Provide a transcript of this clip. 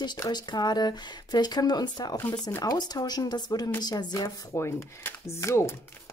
Euch gerade? Vielleicht können wir uns da auch ein bisschen austauschen. Das würde mich ja sehr freuen. So.